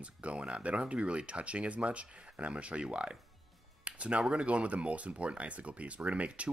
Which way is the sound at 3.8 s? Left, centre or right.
Right.